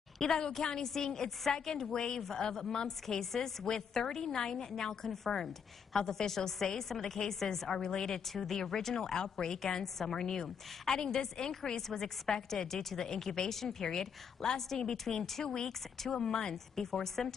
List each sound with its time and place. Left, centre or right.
0.2 s a woman's voice: centre
7.7 s a woman's voice: left
8.6 s a woman's voice: centre
8.9 s a woman's voice: centre
17.0 s a woman's voice: centre